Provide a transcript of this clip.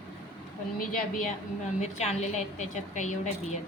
पण मी ज्या बिया मिरच्या आणलेल्या आहेत त्याच्यात काही एवढ्या बिया.